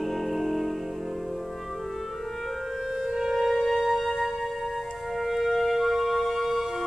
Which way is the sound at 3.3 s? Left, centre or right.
Centre.